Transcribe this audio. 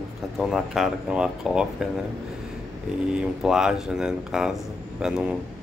Não ficar tão na cara que é uma cópia, né? E um plágio, né, no caso, pra não.